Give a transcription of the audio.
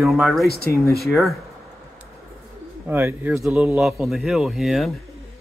On my race team this year. All right, here's the little off on the hill hen.